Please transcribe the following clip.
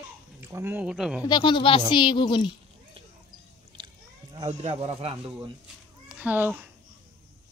ଦେଖନ୍ତୁ ବାସି ଘୁଗୁନି। ଆଉ ଦିଟା ବରା ଫରା ଆଣିଦେବୁ। ହଉ।